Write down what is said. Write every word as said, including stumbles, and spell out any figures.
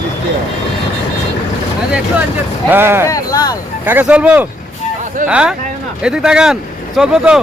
হ্যাঁ কাকা চলবো? হ্যাঁ, এদিক তাকান, চলবো তো?